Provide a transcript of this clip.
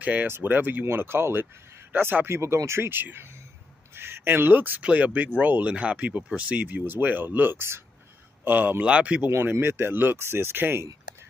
Caste, whatever you want to call it, that's how people going to treat you. And looks play a big role in how people perceive you as well. Looks. A lot of people won't admit that looks is king.